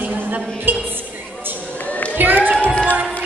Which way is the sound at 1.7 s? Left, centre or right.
Left.